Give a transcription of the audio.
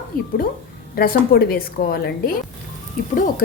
ఇప్పుడు రసం పొడి వేసుకోవాలండి. ఇప్పుడు ఒక